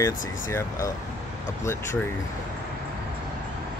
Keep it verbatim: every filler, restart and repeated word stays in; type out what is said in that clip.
Fancy. See, I have a, a lit tree.